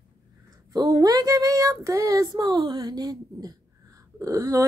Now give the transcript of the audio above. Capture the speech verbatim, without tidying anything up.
For waking me up this morning. Lord.